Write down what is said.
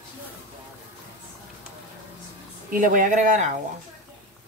Y le voy a agregar agua.